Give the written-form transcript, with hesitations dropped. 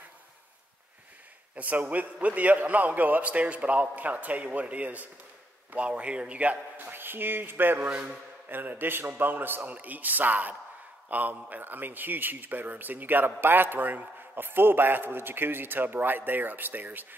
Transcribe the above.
And so with the, I'm not gonna go upstairs, but I'll kind of tell you what it is while we're here. You got a huge bedroom and an additional bonus on each side. And I mean, huge, huge bedrooms. Then you got a bathroom, a full bath with a jacuzzi tub right there upstairs.